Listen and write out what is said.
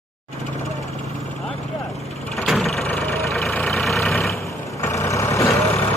(no speech)